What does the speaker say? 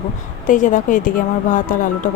তো এই যে দেখো, এদিকে আমার ভাত আর আলুটা।